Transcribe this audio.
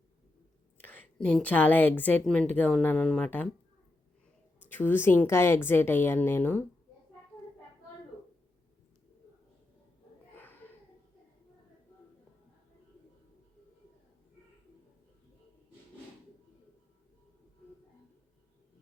నేను చాలా ఎగ్జైట్మెంట్గా ఉన్నానన్నమాట. చూసి ఇంకా ఎగ్జైట్ అయ్యాను నేను.